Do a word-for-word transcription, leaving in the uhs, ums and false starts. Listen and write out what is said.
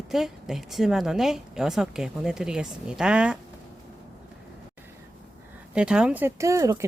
네, 칠만 원에 여섯 개 보내드리겠습니다. 네, 다음 세트 이렇게.